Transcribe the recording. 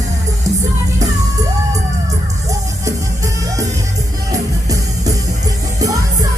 สวัสดีค่ะ